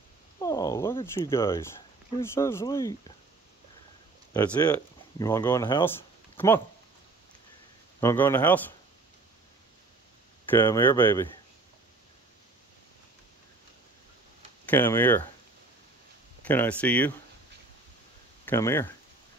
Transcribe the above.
Oh, look at you guys. You're so sweet. That's it. You want to go in the house? Come on. You want to go in the house? Come here, baby. Come here. Can I see you? Come here.